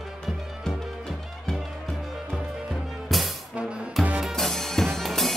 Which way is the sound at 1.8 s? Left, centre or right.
Centre.